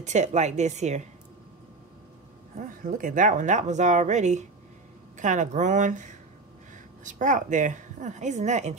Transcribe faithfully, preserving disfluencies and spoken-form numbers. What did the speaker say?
Tip like this here. Huh, look at that one. That was already kind of growing a sprout there. Huh, isn't that interesting?